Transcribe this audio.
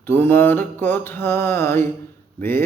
তোমার কথায়।